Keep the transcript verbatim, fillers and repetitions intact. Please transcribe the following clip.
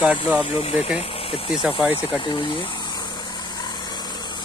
काट लो आप लोग, देखें कितनी सफाई से कटी हुई है।